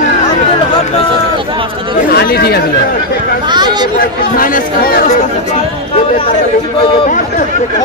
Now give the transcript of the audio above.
আলি ঠিক আছে। মাইনাস।